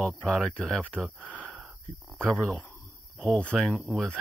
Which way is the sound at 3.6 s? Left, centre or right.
Centre.